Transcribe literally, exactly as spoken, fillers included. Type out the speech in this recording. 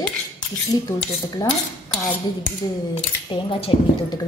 இட்லி தூள் தொட்டுக்கலாம், கா இது இது தேங்காய் சட்னி தொட்டுக்கலாம்.